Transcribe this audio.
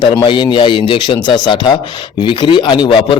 टर्माइन या इंजेक्शनचा साठा, विक्री आणि वापर.